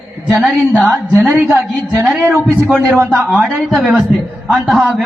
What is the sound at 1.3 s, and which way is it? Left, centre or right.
A man's voice, right.